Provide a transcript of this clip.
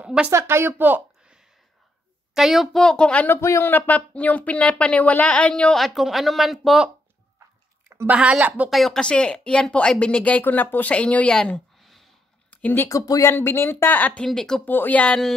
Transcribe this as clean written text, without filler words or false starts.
Basta kayo po, kung ano po yung pinapaniwalaan nyo at kung ano man po, bahala po kayo kasi yan po ay binigay ko na po sa inyo yan. Hindi ko po yan bininta at hindi ko po yan.